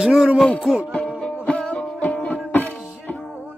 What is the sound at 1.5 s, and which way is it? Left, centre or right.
Music, left.